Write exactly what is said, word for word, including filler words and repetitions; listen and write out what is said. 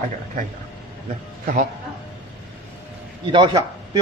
一点来看一下啊，来看好，一刀下。